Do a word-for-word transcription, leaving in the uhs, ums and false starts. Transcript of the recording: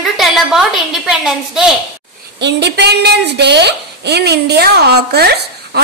To tell about Independence Day. Independence Day in India occurs.